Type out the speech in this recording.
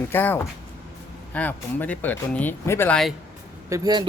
9,000ผมไม่ได้เปิดตัวนี้ไม่เป็นไร เพื่อนๆ